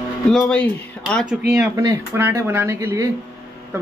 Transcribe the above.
लो भाई आ चुकी हैं अपने पराठे बनाने के लिए। तो।